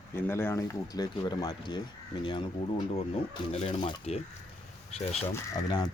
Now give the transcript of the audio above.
ഇന്നലെയാണ് ഈ കൂട്ടിലേക്ക് ഇവരെ മാറ്റിയത്. മിനിയാന്ന് കൂട് കൊണ്ടുവന്നു, ഇന്നലെയാണ് മാറ്റിയത്. ശേഷം അതിനകത്ത്.